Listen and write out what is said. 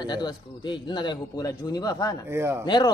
That was good. Hey, nna ka e hopola Juni Bafana. Yeah. Ne.